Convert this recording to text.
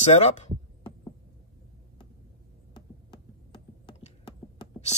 Setup.